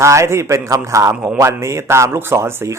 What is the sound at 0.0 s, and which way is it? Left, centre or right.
Speech, right.